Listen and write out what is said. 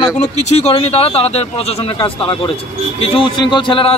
কোনো কিছুই করেনি তারা, তাদের প্রশাসনের কাজ তারা করেছে। কিছু উচ্ছৃঙ্খল ছেলেরা।